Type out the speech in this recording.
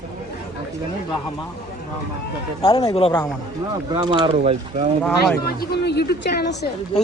আরে না, এগুলো ব্রাহ্মণ। না, ব্রাহ্মা আরো ভাই, ব্রাহ্মা। ব্রাহ্মা এগুলো। কি কোনো ইউটিউব চ্যানেল আছে?